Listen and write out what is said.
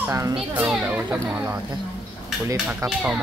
Sang tau lawv ua zaub mov los thiab. Kuv li phav kab phau.